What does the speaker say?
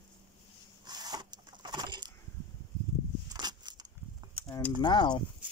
And now